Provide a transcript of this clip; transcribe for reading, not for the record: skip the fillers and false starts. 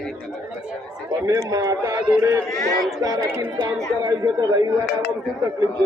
તમે માતા જોડે માનતા રાખીને કામ કરાવ્યું છે તો રવિવાર આવવામાં શું તકલીફ છે?